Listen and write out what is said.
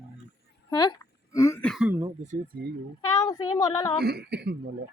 ฮะ นุไปซื้อสีอยู่ แค่เอาสีหมดแล้วเหรอ หมดแล้ว